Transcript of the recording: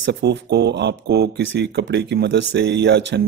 सफ़ूफ को आपको किसी कपड़े की मदद से या छन्नी।